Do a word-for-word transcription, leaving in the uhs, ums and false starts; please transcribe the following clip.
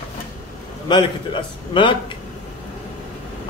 ملكة الأسماك.